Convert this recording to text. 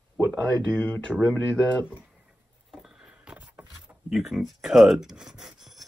What I do to remedy that, you can cut.